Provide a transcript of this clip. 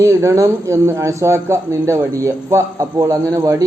ഇടണം എന്ന്, അസാക്ക നിന്റെ വടിയെ, ഫ അപ്പോൾ അങ്ങനെ വടി.